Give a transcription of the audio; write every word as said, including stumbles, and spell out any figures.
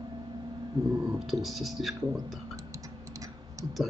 Ну, толсто слишком, вот так. Вот так.